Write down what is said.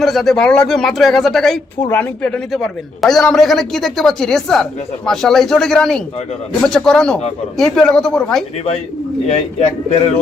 যাদের ভালো লাগবে মাত্র 1000 টাকায় ফুল রানিং পেয়ারটা নিতে পারবেন। ভাইজান, আমরা এখানে কি দেখতে পাচ্ছি? রেসার। মাশাআল্লাহ, এই জোড়া কি রানিং? ডিম বাচ্চা করানো? এই পেয়ারটা কত বড় ভাই? এটি ভাই এই এক পেয়ারের।